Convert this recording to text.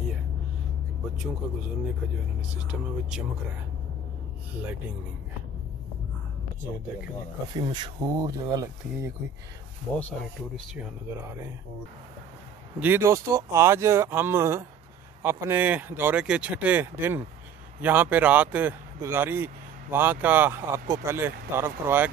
है कि बच्चों का गुजरने का जो इन्होंने सिस्टम है वो चमक रहा है, लाइटिंग नहीं है। ये देखें, काफ़ी मशहूर जगह लगती है ये, कोई बहुत सारे टूरिस्ट यहाँ नज़र आ रहे हैं। जी दोस्तों, आज हम अपने दौरे के छठे दिन यहाँ पे रात गुजारी। वहाँ का आपको पहले तारुफ़ करवाया।